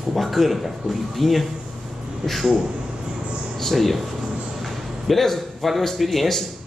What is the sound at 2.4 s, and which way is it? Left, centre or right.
Speech, centre.